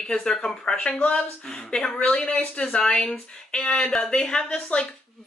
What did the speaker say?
Because they're compression gloves. They have really nice designs, and they have this like